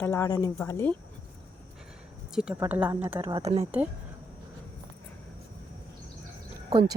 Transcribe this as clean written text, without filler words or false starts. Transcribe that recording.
చిటపటలాడినివ్వాలి. చిటపటలాడిన తర్వాతనైతే కొంచెం.